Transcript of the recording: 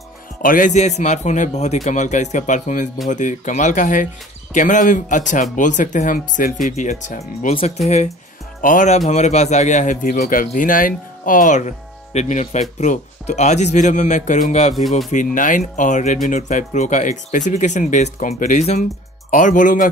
और गाइस ये स्मार्टफोन है बहुत ही कमाल का, इसका परफॉर्मेंस बहुत ही कमाल का है, कैमरा भी अच्छा बोल सकते हैं हम, सेल्फी भी अच्छा बोल सकते हैं। और अब हमारे पास आ गया है वीवो का V9 और Redmi Note 5 Pro। तो आज इस वीडियो में मैं करूंगा Vivo V9 और Redmi Note 5 Pro का एक specification based comparison और बोलूंगा।